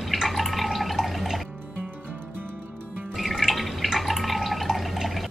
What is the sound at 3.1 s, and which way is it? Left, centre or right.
Drip, centre.